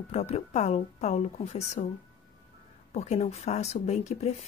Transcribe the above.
O próprio Paulo confessou: porque não faço o bem que prefiro.